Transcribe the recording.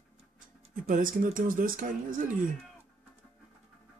E parece que ainda tem uns dois carinhas ali.